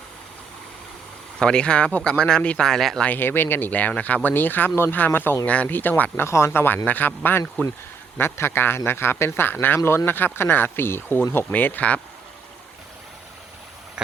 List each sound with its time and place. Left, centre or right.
1.4 s speech: centre
3.1 s speech: left